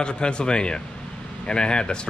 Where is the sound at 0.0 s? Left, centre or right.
Left.